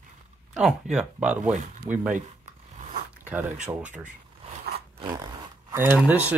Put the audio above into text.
Oh, yeah, by the way, we make Kydex holsters. And this